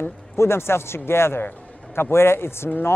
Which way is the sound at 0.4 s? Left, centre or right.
Left.